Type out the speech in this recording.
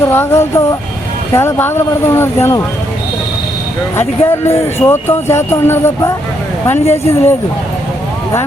రోగాలతో చాలా బాధలు పడుతున్నారు జనం. అధికారులు చూస్తాం చేస్తాం ఉన్నారు తప్ప పని చేసేది లేదు.